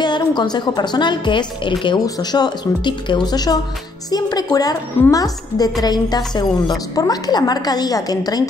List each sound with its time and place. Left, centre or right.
0.0 s a woman's voice: centre